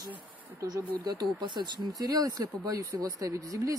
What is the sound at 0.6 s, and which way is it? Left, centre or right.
Speech, right.